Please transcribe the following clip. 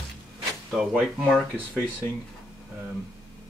The white mark is facing.